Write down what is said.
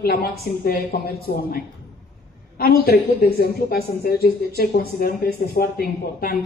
La maxim de comerțul online. Anul trecut, de exemplu, ca să înțelegeți de ce considerăm că este foarte important.